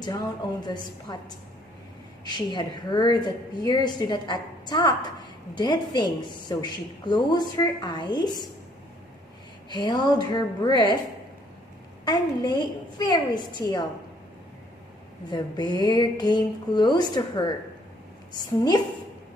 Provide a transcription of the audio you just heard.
Down on the spot. She had heard that bears do not attack dead things, so she closed her eyes, held her breath, and lay very still. The bear came close to her, sniffed.